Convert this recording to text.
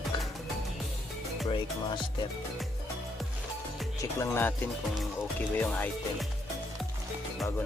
Brake Master. Check lang natin kung okay ba yung item bago.